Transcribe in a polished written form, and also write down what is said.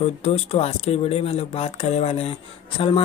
तो दोस्तों आज के वीडियो में लोग बात करने वाले हैं सलमान।